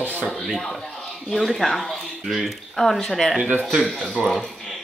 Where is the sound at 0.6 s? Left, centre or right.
Centre.